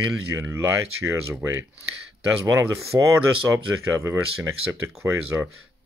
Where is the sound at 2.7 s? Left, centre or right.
Right.